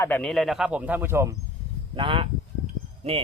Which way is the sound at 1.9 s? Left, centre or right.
Right.